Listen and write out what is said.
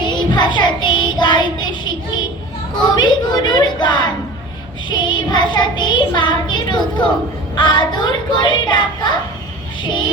সেই ভাষাতেই গাইতে শিখি কবিগুরুর গান, সেই ভাষাতেই মাকে প্রথম আদর করে ডাকা, সেই।